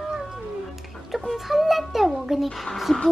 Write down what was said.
조금 설렐 때 먹으는 기분.